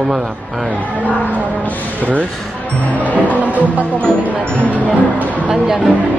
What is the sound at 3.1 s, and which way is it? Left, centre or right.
Music, right.